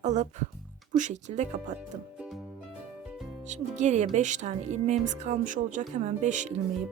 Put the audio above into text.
Alıp bu şekilde kapattım. Şimdi geriye 5 tane ilmeğimiz kalmış olacak. Hemen 5 ilmeği.